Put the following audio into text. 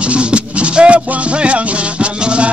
E bonsa yanga anola.